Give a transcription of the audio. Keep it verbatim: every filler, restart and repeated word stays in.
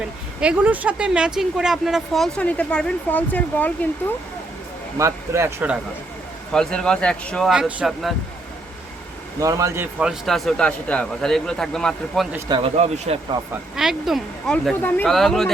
এগুলোর সাথে ম্যাচিং করে আপনারা ফলসও নিতে পারবেন। ফলসের গল কিন্তু মাত্র একশো টাকা। ফলসের গজ একশো, আর হচ্ছে আপনার নর্মাল যে ফলসটা আছে ওটা আশি টাকা গজ, আর এগুলো থাকবে মাত্র পঞ্চাশ টাকা গজ। অবশ্যই একটা অফার, একদম অল্প দামে। কালারগুলো।